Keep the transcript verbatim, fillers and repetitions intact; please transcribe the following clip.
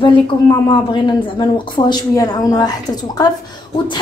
بان لكم ماما بغينا زعما نوقفوها شوية، نعاونوها حتى توقف.